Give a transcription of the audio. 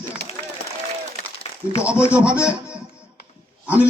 কিন্তু অবৈধভাবে আমি।